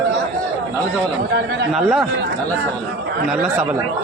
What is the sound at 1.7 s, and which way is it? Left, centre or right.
Speech, centre.